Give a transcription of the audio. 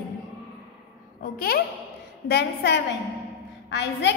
Okay, then 7. Isaac.